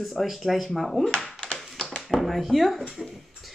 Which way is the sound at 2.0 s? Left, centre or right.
Centre.